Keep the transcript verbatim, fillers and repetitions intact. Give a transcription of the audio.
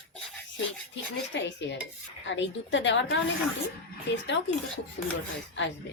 সেই থিকনেসটা এসে যাবে। আর এই দুধটা দেওয়ার কারণে কিন্তু টেস্টটাও কিন্তু খুব সুন্দর আসবে।